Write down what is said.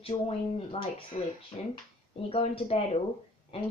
Join like selection, and you go into battle, and